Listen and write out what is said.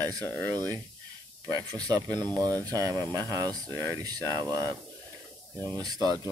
Nice and early. Breakfast up in the morning time at my house. We already shower up. Then we start doing.